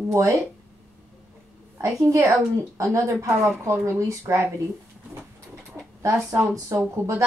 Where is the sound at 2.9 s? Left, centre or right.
Right.